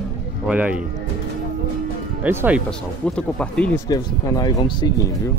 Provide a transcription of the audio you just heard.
Olha aí. É isso aí, pessoal. Curta, compartilha, inscreva-se no canal e vamos seguindo, viu?